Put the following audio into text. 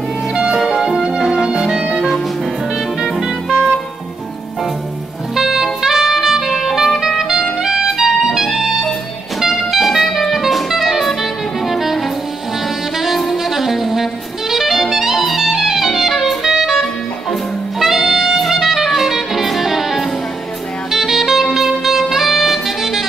(no speech)